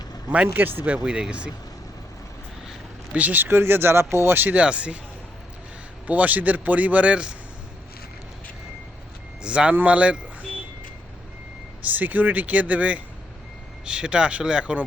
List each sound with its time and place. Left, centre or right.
0.4 s speech: right
3.2 s speech: right
6.1 s speech: centre
9.4 s speech: centre
11.8 s speech: right